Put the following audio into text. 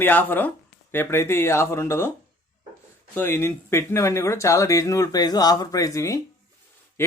ఈ ఆఫరు రేపటైతే ఈ ఆఫర్ ఉండదు. సో నేను పెట్టినవన్నీ కూడా చాలా reasonable price, offer price ఇవి.